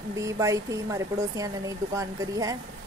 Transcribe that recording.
भी आई थी, हमारे पड़ोसियां ने नई दुकान करी है।